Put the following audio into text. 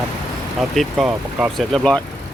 อัลติสก็ประกอบเสร็จเรียบร้อย